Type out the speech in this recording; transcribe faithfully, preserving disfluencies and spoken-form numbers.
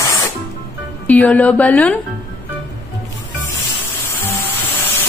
Yellow balloon.